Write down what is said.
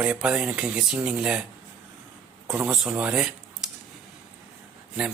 எப்போதான் எனக்கு கெஸிங் நீங்களே கொடுங்க சொல்லுவார். நான்.